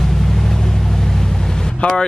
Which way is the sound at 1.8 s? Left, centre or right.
Left.